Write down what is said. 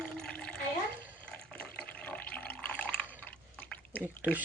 একটু।